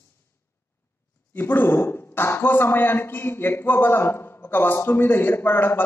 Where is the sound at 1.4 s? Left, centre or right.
Left.